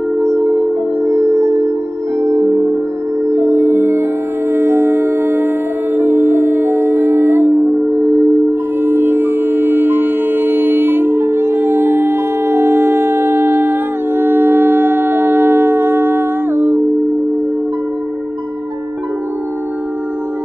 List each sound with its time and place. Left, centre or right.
3.3 s music: right
5.9 s music: right
7.5 s music: centre
8.9 s music: right
15.0 s humming: right